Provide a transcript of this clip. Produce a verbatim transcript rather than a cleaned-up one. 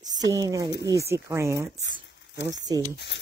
seen at an easy glance. We'll see.